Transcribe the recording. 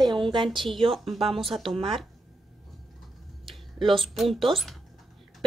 De un ganchillo vamos a tomar los puntos.